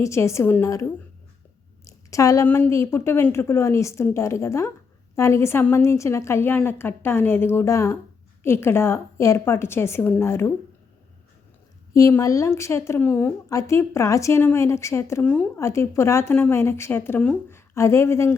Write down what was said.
చేసి ఉన్నారు. చాలామంది పుట్టు వెంట్రుకలు అని ఇస్తుంటారు కదా, దానికి సంబంధించిన కళ్యాణ కట్ట అనేది కూడా ఇక్కడ ఏర్పాటు చేసి ఉన్నారు. ఈ మల్లం క్షేత్రము అతి ప్రాచీనమైన క్షేత్రము, అతి పురాతనమైన క్షేత్రము. అదేవిధంగా.